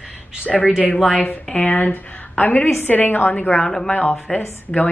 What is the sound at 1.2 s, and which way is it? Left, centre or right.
A woman's voice, left.